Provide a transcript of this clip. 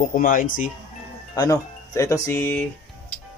Kumain si ano, ito si.